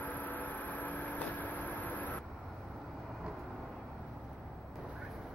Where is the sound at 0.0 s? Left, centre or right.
Left.